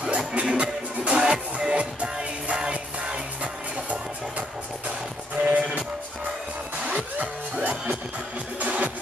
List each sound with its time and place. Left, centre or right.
0.0 s music: right
5.4 s music: right
7.0 s music: right